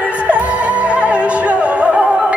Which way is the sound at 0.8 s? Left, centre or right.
Right.